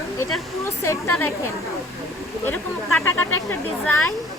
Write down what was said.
এটার পুরো সেটটা দেখেন, এরকম কাটা কাটা একটা ডিজাইন।